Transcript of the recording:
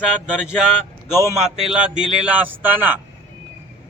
दर्जा गौमातेला दिलेला असताना.